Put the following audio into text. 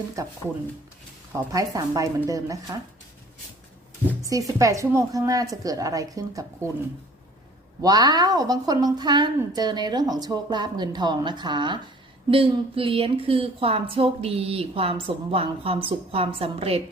กับคุณ ขอไพ่สามใบเหมือนเดิมนะคะ 48 ชั่วโมงข้างหน้าจะเกิดอะไรขึ้นกับคุณ ว้าว บางคนบางท่านเจอในเรื่องของโชคลาภเงินทองนะคะหนึ่งเหรียญคือความโชคดี ความสมหวัง ความสุขความสำเร็จ